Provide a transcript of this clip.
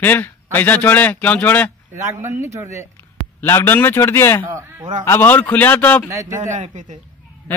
फिर कैसा छोड़े, क्यों छोड़े? लॉकडाउन नहीं छोड़ दे। लॉकडाउन में छोड़ दिए। हाँ। अब और खुलिया तो अब नहीं पीते।